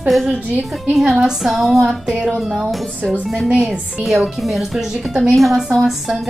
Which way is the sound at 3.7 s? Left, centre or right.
Centre.